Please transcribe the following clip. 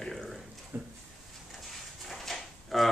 I got it right.